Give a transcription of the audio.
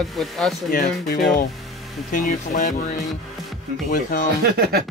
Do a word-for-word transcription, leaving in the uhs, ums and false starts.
With us and him Yes, we too. will continue collaborating with him.